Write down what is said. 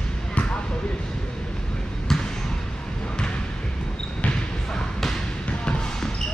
发球练习。